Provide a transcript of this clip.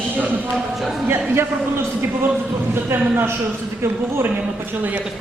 Я пропоную все-таки повернутися трохи до теми нашого все-таки обговорення. Ми почали якось.